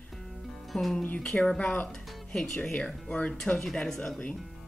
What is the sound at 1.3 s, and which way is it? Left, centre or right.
Speech, centre.